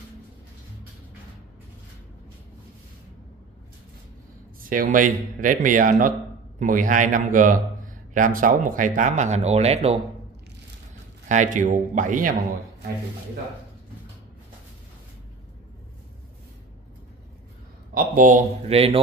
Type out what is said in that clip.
Xiaomi Redmi Note 12 5G, RAM 6 128, màn hình OLED luôn, 2,7 triệu nha mọi người, 2,7 triệu thôi. Oppo Reno.